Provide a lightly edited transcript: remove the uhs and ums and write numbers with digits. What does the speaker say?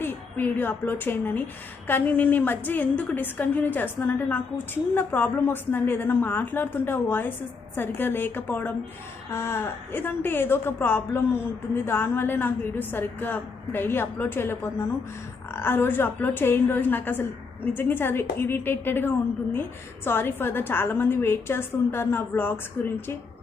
Video upload చేయండి అని. కానీ నేను ఈ మధ్య ఎందుకు డిస్కంటిన్యూ చేస్తున్నానంటే నాకు చిన్న ప్రాబ్లం వస్తుందండి. ఏదైనా మాట్లాడుతుంటే ఆ వాయిస్ సరిగ్గా లేకపోవడం, లేదంటే ఏదో ఒక ప్రాబ్లం ఉంటుంది, దానివల్లే నాకు వీడియోస్ సరిగ్గా డైలీ అప్లోడ్ చేయలేకపోతున్నాను. ఆ రోజు అప్లోడ్ చేయని రోజు నాకు అసలు నిజంగా చాలా ఇరిటేటెడ్గా ఉంటుంది. Sorry for the, చాలామంది వెయిట్ చేస్తుంటారు నా వ్లాగ్స్ గురించి.